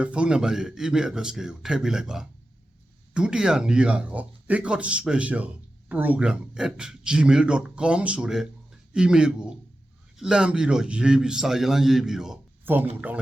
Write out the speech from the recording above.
ဖုန်းနံပါတ်ရဲ့ email address ကိုထည့်ပေးလိုက်ပါ။ဒုတိယနည်းကတော့ acotspecialprogram@gmail.com ဆိုတဲ့ email ကိုလှမ်းပြီးတော့ရေးပြီးစာရလန်းရေးပြီးတော့ form ကိုတောင်းလိုက်။